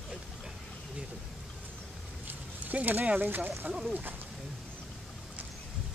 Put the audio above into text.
Ini tu. Sing kéné aling kalau lu.